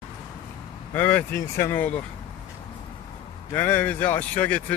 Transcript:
Evet insanoğlu. Gene bizi aşağı getir.